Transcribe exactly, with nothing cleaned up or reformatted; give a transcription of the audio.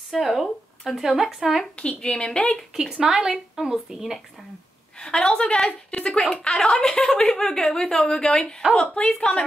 So, until next time, keep dreaming big, keep smiling, and we'll see you next time. And also, guys, just a quick oh. add-on. we, were go we thought we were going. Oh, but please comment.